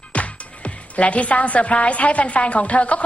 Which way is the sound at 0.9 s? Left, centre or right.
Left.